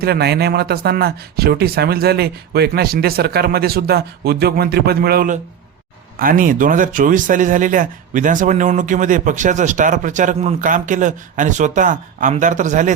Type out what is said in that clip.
नाही नाही म्हणत असताना शेवटी सामील झाले व एकनाथ शिंदे सरकारमध्ये सुद्धा उद्योगमंत्रीपद मिळवलं आणि 2024 साली झालेल्या विधानसभा निवडणुकीमध्ये पक्षाचं स्टार प्रचारक म्हणून काम केलं आणि स्वतः आमदार तर झाले.